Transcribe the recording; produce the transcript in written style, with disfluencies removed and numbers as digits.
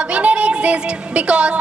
A winner exists because